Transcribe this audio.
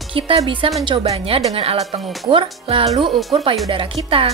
Kita bisa mencobanya dengan alat pengukur, lalu ukur payudara kita.